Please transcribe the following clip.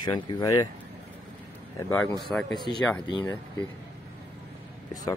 Achando que vai bagunçar com esse jardim, né? Porque o pessoal